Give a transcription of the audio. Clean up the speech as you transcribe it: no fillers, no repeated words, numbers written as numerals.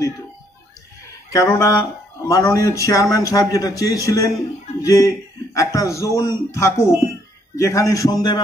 কেননা মাননীয় চেয়ারম্যান সাহেব যেটা চেয়েছিলেন যে একটা জোন থাকুক যেখানে সন্ধ্যেবেলা।